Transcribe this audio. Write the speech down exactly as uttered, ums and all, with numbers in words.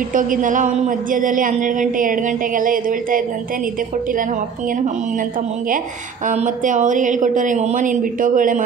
ಬಿಟ್ಟೋಗಿದ್ನಲ್ಲ, ಅವನು ಮಧ್ಯದಲ್ಲಿ ಹನ್ನೆರಡು ಗಂಟೆ ಎರಡು ಗಂಟೆಗೆಲ್ಲ ಎದ್ದೇಳ್ತಾ ಇದ್ನಂತೆ. ನಿದ್ದೆ ಕೊಟ್ಟಿಲ್ಲ ನಮ್ಮ ಅಪ್ಪಂಗೆ, ನಮ್ಮ ಅಮ್ಮಂಗೆ, ನನ್ನ ತಮ್ಮಂಗೆ. ಮತ್ತು ಅವ್ರು ಹೇಳ್ಕೊಟ್ಟರು, ನಿಮ್ಮಮ್ಮ ನೀನು ಬಿಟ್ಟೋಗೋಳೆ.